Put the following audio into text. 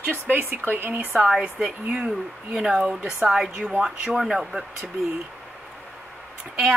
Just basically any size that you know, decide you want your notebook to be.